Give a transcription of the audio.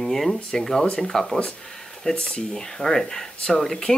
Singles and couples. Let's see. All right. So the King.